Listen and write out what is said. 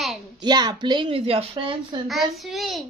Yeah, playing with your friends and then swing.